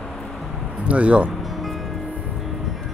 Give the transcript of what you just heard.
Aí, ó.